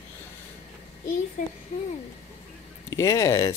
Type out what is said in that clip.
Even him. Yes.